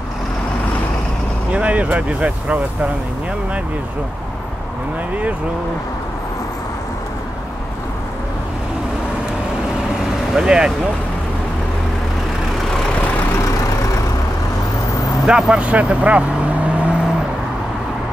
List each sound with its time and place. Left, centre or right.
1.5 s speech: centre
10.3 s speech: centre
15.2 s speech: centre